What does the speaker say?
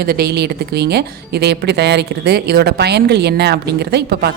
இதை டெய்லி எடுத்துக்குவீங்க. இதை எப்படி தயாரிக்கிறது, இதோட பயன்கள் என்ன அப்படிங்கிறத இப்போ பார்க்கலாம்.